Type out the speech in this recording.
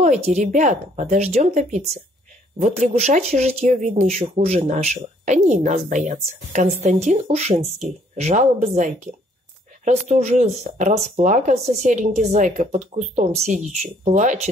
Стойте, ребята, подождем топиться. Вот лягушачье житье, видно, еще хуже нашего. Они и нас боятся. Константин Ушинский. Жалобы зайки. Растужился, расплакался серенький зайка под кустом сидячи. Плачет.